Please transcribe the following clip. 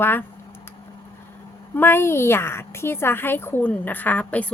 ว่า ไม่อยากที่จะให้คุณนะคะไป